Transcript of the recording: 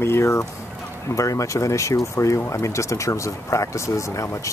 Of year very much of an issue for you? I mean, just in terms of practices and how much